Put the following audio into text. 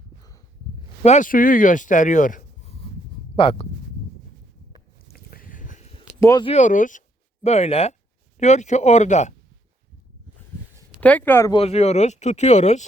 Ve suyu gösteriyor. Bak. Bozuyoruz böyle. Diyor ki orada. Tekrar bozuyoruz, tutuyoruz.